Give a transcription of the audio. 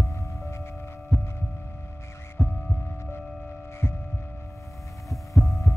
(no speech)